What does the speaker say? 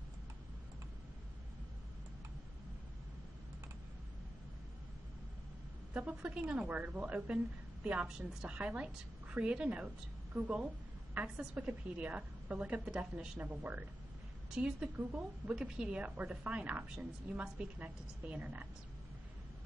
Double-clicking on a word will open the options to highlight, create a note, Google, access Wikipedia, or look up the definition of a word. To use the Google, Wikipedia, or Define options, you must be connected to the internet.